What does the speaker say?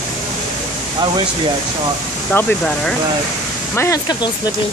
I wish we had chalk. That'll be better. But my hands kept on slipping.